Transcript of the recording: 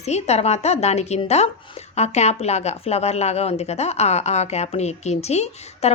తర్వాత దాని కింద ఆ క్యాప్ లాగా ఫ్లవర్ లాగా ఉంది కదా, ఆ క్యాప్ని ఎక్కించి.